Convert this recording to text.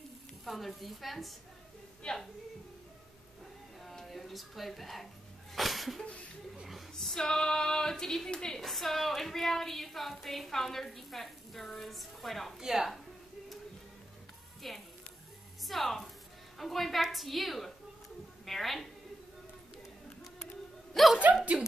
Found their defense? Yep. They would just play back. So, did you think they, so in reality you thought they found their defenders quite often? Yeah. Danny. So, I'm going back to you, Marin. No, don't do.